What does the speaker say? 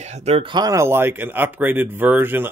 They're kind of like an upgraded version